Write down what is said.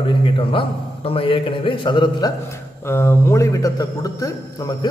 அப்படின்னு கேட்டோம்னா, நம்ம ஏற்கனவே சதுரத்தில் மூலை விட்டத்தை கொடுத்து நமக்கு.